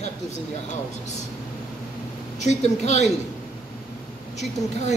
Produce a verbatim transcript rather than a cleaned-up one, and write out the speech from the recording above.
Captives in your houses. Treat them kindly. Treat them kindly.